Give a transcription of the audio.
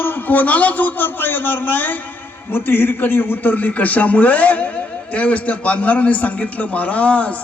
कोणालाच उतरता येणार नाही. मग ती हिरकणी उतरली कशामुळे? त्यावेळेस त्या बांधणाऱ्याने सांगितलं, महाराज.